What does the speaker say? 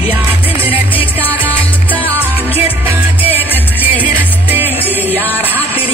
याद मेरा ठेका गाम का, खेता के कच्चे रस्ते यारा।